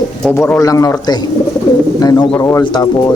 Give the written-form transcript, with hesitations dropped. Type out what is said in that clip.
Overall ng Norte. 9 overall, tapos.